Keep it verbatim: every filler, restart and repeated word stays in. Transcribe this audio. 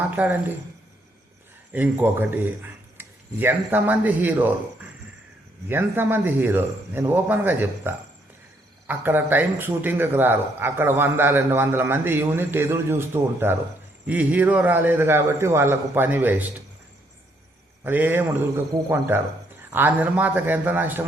మాట్లాడండి. ఇంకొకటి, ఎంతమంది హీరోలు ఎంతమంది హీరోలు నేను ఓపెన్గా చెప్తా, అక్కడ టైం షూటింగ్కి రారు. అక్కడ వంద రెండు వందల మంది యూనిట్ ఎదురు చూస్తూ ఉంటారు. ఈ హీరో రాలేదు కాబట్టి వాళ్ళకు పని వేస్ట్, మరి ఏముండదు, ఊరికే కూకుంటారు. ఆ నిర్మాతకు ఎంత నష్టం.